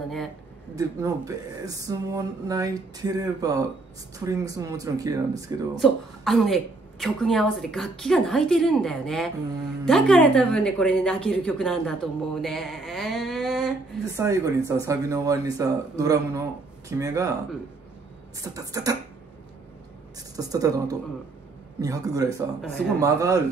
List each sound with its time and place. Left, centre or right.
0.7 s speech: centre
5.8 s speech: centre
18.4 s speech: centre
20.3 s speech: centre